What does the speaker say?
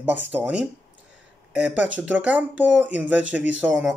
Bastoni. Poi a centrocampo invece vi sono